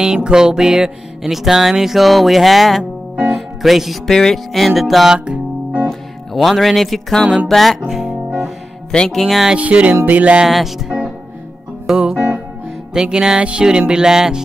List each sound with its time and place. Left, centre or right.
0.0 s music: centre
2.8 s music: right
3.3 s music: centre
4.1 s music: centre
5.1 s music: right
5.9 s speech: centre
7.4 s music: centre
7.9 s music: centre
8.9 s speech: centre
9.6 s music: right
10.4 s music: centre